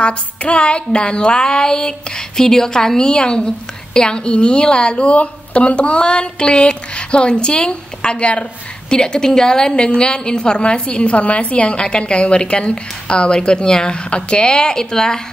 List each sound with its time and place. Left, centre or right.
0.0 s a woman's voice: left